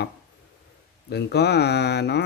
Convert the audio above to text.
Đừng có nó.